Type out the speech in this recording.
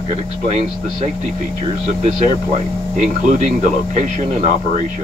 It explains the safety features of this airplane, including the location and operation.